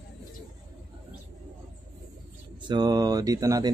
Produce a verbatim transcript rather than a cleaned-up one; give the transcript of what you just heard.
So dito natin.